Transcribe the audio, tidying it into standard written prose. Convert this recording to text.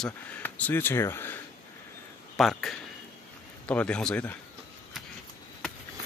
सो यो चाहिँ हो पार्क, तपाईँलाई देखाउँछु है त।